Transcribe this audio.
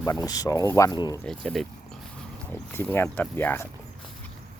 วันสองวันเดี๋ยวจะได้ ให้ทีมงานตัดหญ้าครับ